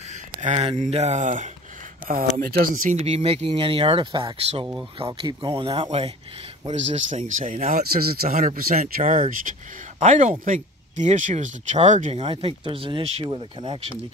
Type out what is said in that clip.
And it doesn't seem to be making any artifacts, so I'll keep going that way. What does this thing say? Now it says it's 100% charged. I don't think the issue is the charging. I think there's an issue with the connection.